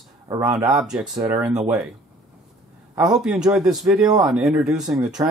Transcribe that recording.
around objects that are in the way. I hope you enjoyed this video on introducing the